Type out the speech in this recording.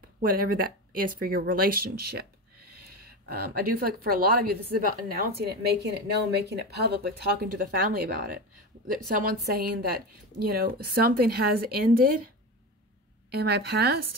Whatever that is for your relationship. I do feel like for a lot of you, this is about announcing it, making it known, making it public, like talking to the family about it. Someone's saying that, you know, something has ended in my past.